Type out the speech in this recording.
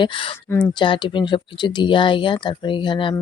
চা টিফিন সব কিছু দিয়া আইয়া তারপরে এখানে আমি।